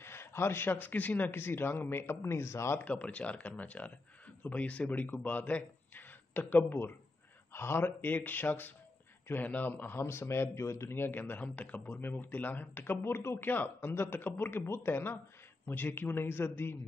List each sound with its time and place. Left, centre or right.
0.0 s speech: left
2.8 s a man's voice: centre